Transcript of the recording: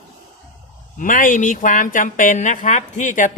ไม่มีความจำเป็นนะครับที่จะ